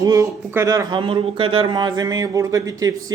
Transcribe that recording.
Bu kadar hamuru, bu kadar malzemeyi burada bir tepsiye.